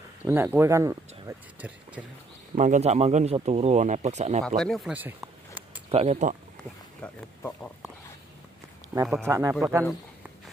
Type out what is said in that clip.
Nek kowe kan Cewek jejer-jejer. Manggon sak manggon iso turu, neplek sak neplek. Patene flash e. Gak ketok. Gak ketok kok. Neplek sak neplek kan.